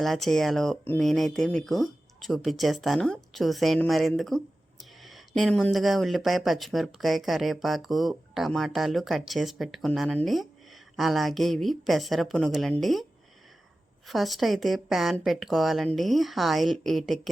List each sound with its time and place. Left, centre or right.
0.0 s speech: centre
14.1 s speech: centre